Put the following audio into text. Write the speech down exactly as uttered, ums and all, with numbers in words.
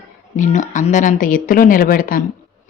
నిన్ను అందరంత ఎత్తులో నిలబెడతాను.